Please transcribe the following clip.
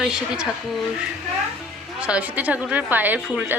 সরস্বতী ঠাকুর, সরস্বতী ঠাকুরের পায়ের ফুলটা।